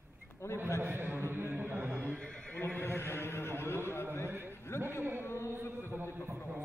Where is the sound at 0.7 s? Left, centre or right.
Right.